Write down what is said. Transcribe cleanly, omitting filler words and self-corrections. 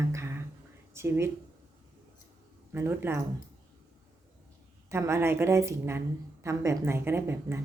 นะคะ ชีวิต มนุษย์เรา ทำอะไรก็ได้สิ่งนั้นทำแบบไหนก็ได้แบบนั้น